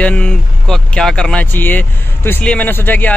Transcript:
को क्या करना चाहिए। तो इसलिए मैंने सोचा कि आज।